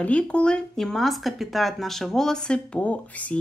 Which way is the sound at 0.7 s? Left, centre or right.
Centre.